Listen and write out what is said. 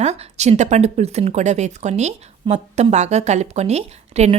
చింతపండు పులుసుని కూడా వేసుకొని మొత్తం బాగా కలుపుకొని 2